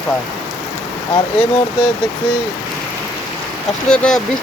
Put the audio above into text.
আর এই মুহূর্তে দেখছি আসলে এটা।